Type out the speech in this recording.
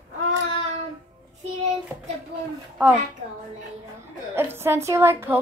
She didn't the boom Oh. If since you like.